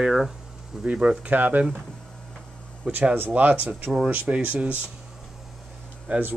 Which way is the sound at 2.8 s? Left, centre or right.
Right.